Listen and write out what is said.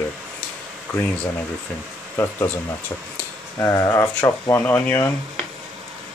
Greens and everything. That doesn't matter. I've chopped one onion.